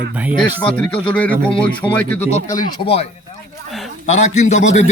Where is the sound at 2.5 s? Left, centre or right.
Left.